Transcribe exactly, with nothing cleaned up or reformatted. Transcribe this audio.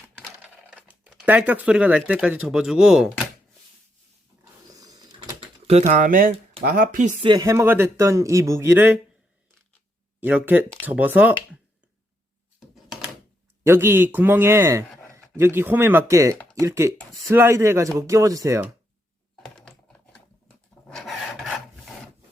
딸깍 소리가 날 때까지 접어주고, 그 다음엔 마하피스의 해머가 됐던 이 무기를 이렇게 접어서 여기 구멍에 여기 홈에 맞게 이렇게 슬라이드 해가지고 끼워주세요.